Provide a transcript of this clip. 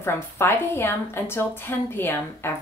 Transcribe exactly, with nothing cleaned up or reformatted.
From five A M until ten P M every